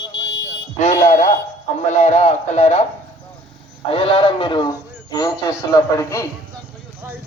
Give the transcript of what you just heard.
ప్రియులారా, అమ్మలారా, అక్కలారా, అయ్యలారా, మీరు ఏం చేస్తున్నప్పటికీ.